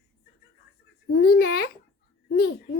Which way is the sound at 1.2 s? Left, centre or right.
Left.